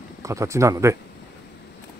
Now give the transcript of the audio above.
形なので。